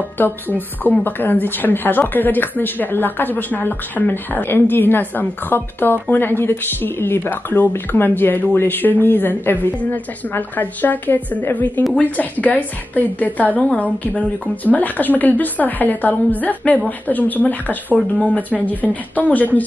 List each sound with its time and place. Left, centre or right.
0.2 s a woman's voice: left